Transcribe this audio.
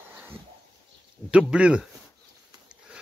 Да блин.